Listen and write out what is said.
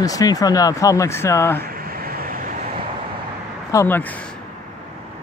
The street from the Publix.